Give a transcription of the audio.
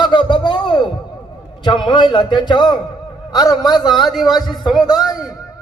अगं बाबा च्या मायला त्याच्या, अरे माझा आदिवासी समुदाय.